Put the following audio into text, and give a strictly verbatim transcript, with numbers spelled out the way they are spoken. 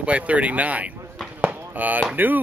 By thirty-nine. Uh, new.